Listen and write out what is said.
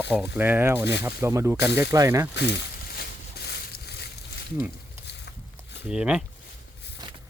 ออกแล้วเนี่ยครับ เรามาดูกันใกล้ๆนะนี่ โอเคไหม